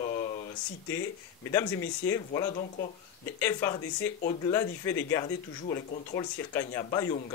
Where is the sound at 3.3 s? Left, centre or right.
Centre.